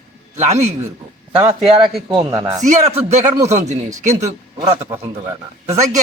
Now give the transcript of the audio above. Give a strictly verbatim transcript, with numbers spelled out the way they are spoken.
তাহলে আমি কি করবো? আমার চেহারা কি কম না? না, চেহারা তো দেখার মতন জিনিস, কিন্তু ওরা তো পছন্দ করে না। তো যাই।